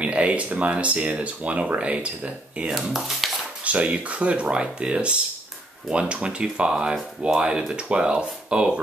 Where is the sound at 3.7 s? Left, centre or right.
Right.